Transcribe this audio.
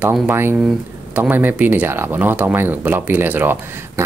တောင်းပိုင်းပဲပေးနေကြတာပေါ့နော်။တောင်းပိုင်းကိုဘယ်လောက်ပေးလဲဆိုတော့